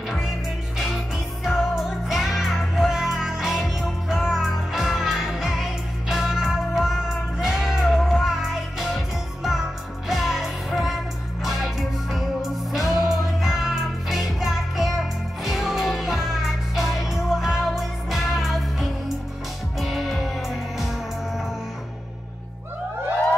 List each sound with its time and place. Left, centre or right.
0.7 s music: centre